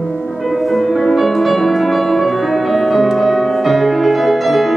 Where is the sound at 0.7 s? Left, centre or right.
Centre.